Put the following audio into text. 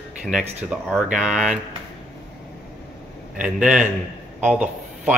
Connects to the argon, and then all the